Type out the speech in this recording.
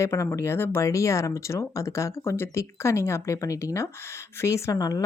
பண்ண முடியாது, வழிய ஆரம்பிச்சிரும். அதுக்காக கொஞ்சம் திக்காக நீங்கள் அப்ளை பண்ணிட்டீங்கன்னா ஃபேஸில் நல்லா.